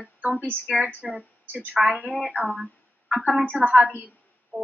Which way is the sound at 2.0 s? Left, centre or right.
Right.